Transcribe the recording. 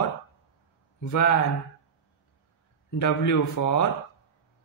Van. W for.